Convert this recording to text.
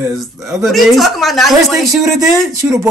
The other days, What are you talking about now? First thing she would have did, she would have bought.